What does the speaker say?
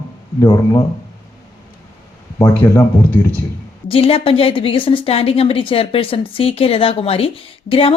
ഇനി ഒരെണ്ണം ബാക്കിയെല്ലാം പൂർത്തീകരിച്ചു കഴിഞ്ഞു. ജില്ലാ പഞ്ചായത്ത് വികസന standing committee chairperson CK Lathakumari, ഗ്രാമ.